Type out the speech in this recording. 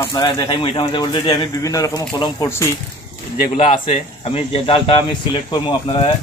আপনারা দেখাইমু, এটার মধ্যে অলরেডি আমি বিভিন্ন রকম কলম করছি যেগুলা আছে। আমি যে ডালটা আমি সিলেক্ট করবো আপনারা।